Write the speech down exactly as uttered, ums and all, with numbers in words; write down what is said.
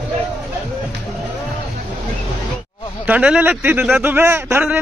ठंड नहीं लगती ना तुम्हें? ठंड।